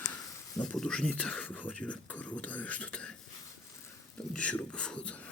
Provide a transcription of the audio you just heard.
Na podłużnicach wychodzi lekko ruda już tutaj. Tam gdzie śruby wchodzą.